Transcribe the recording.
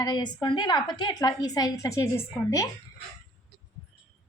చేసుకోండి, లేకపోతే ఇట్లా ఈ సైజ్ ఇట్లా చేసేసుకోండి.